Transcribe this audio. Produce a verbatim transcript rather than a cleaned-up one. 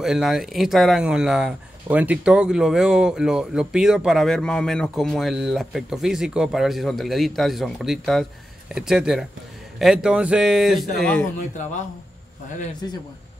En la Instagram o en la o en TikTok lo veo, lo, lo pido para ver más o menos cómo el aspecto físico, para ver si son delgaditas, si son gorditas, etcétera. Entonces, si hay trabajo, eh, no hay trabajo. Para hacer ejercicio, pues.